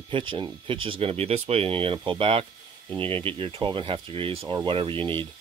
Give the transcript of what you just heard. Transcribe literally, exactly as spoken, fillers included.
Pitch and pitch is gonna be this way, and you're gonna pull back, and you're gonna get your twelve and a half degrees or whatever you need.